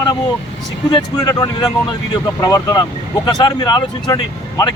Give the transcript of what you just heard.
మనము సిగ్గు తెచ్చుకునేటటువంటి విధంగా ఉన్నది వీరి యొక్క ప్రవర్తన. ఒక్కసారి మీరు ఆలోచించండి. మనకి.